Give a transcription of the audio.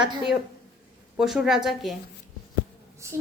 জাতীয় পশুর রাজা কে?